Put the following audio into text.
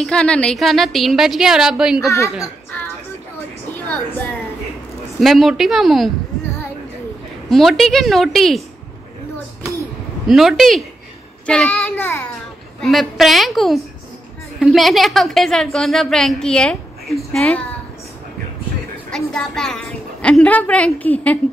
खाना नहीं खाना, 3 बज गए और अब इनको भूख लगी। मैं मोटी मामा हूँ? मोटी के नोटी? नोटी। चले मैं प्रैंक हूँ? मैंने आपके साथ कौन सा प्रैंक किया है? हैं? अंडा प्रैंक। अंडा प्रैंक किया है।